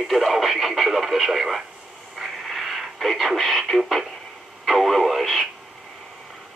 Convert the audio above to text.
Did. I hope she keeps it up this anyway. They too stupid to realize.